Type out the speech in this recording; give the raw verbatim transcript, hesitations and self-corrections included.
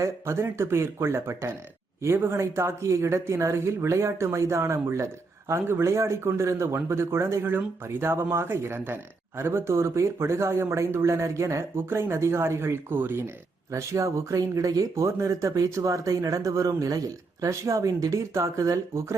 பதினெட்டு பேர் கொல்லப்பட்டனர். ஏவுகணை தாக்கிய இடத்தின் அருகில் விளையாட்டு மைதானம் உள்ளது. அங்கு விளையாடிக் கொண்டிருந்த ஒன்பது குழந்தைகளும் பரிதாபமாக இறந்தனர். அறுபத்தோரு பேர் படுகாயமடைந்துள்ளனர் என உக்ரைன் அதிகாரிகள் கூறினர். ரஷ்யா உக்ரைன் இடையே போர் நிறுத்த பேச்சுவார்த்தை நடந்து வரும் நிலையில் ரஷ்யாவின் திடீர் தாக்குதல் உக்ரைன்.